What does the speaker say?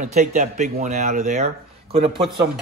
Gonna take that big one out of there. Gonna put some